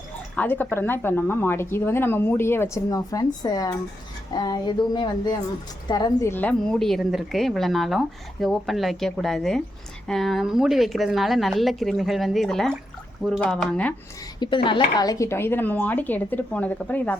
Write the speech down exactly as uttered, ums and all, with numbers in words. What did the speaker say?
அதுக்கப்புறம் தான் இப்போ நம்ம மாடிக்கு இது வந்து நம்ம மூடியே வச்சுருந்தோம் ஃப்ரெண்ட்ஸ். எதுவுமே வந்து திறந்து இல்லை, மூடி இருந்திருக்கு இவ்வளோ நாளும். இதை ஓப்பனில் வைக்கக்கூடாது. மூடி வைக்கிறதுனால நல்ல கிருமிகள் வந்து இதில் உருவாவாங்க. இப்போ இது நல்லா கலக்கிட்டோம். இதை நம்ம மாடிக்கு எடுத்துகிட்டு போனதுக்கப்புறம் இதை.